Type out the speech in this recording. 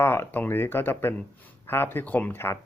ตรงนี้ก็จะเป็นภาพที่คมชัด